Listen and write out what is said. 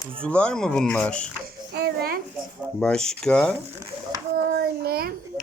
Kuzular mı bunlar? Evet. Başka? Böyle.